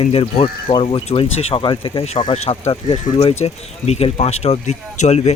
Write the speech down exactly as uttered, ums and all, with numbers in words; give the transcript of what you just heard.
Vote পর্ব চলছে সকাল থেকে, সকাল সাতটা থেকে শুরু হয়েছে, বিকেল পাঁচটা অবধি চলবে।